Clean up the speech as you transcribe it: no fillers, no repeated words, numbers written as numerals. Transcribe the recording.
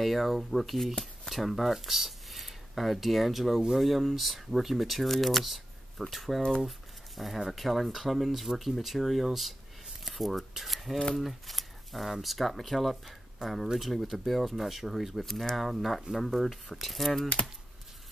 Mayo, rookie, $10. DeAngelo Williams, rookie materials for 12. I have a Kellen Clemens rookie materials for 10. Scott McKillop, originally with the Bills, I'm not sure who he's with now, not numbered, for 10.